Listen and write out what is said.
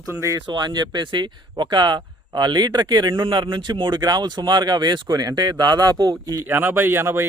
అవుతుంది. సో అని చెప్పేసి ఒక లీటర్కి 2.5 నుంచి 3 గ్రాములు సుమారుగా వేసుకొని, అంటే దాదాపు ఈ 80 80.